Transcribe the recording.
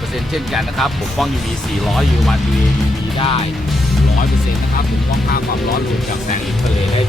เช่นกันนะครับปกป้อง UV 400 UV1 UVB ได้ 100%นะครับปกป้องค่าความร้อนรวมจากแสงอินฟราเรดได้